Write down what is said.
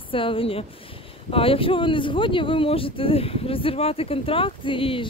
Населення. А якщо ви не згодні, ви можете розірвати контракт і